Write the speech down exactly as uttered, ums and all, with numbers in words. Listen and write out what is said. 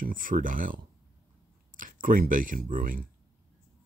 Fruit Ale. Green Beacon Brewing.